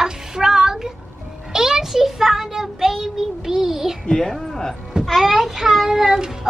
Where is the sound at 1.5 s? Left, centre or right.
Centre.